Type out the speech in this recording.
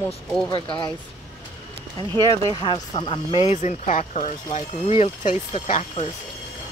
Almost over, guys. And here they have some amazing crackers, like real tasty crackers.